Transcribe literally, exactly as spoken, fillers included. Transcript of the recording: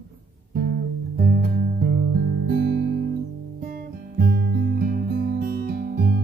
(no speech)